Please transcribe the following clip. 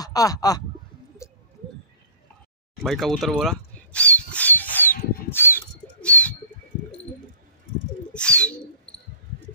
आ आ। भाई कबूतर बोला।